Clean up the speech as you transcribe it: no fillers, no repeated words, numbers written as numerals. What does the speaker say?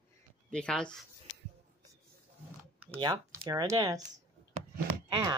Because, yep, here it is.